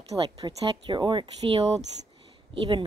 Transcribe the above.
To like protect your auric fields, even.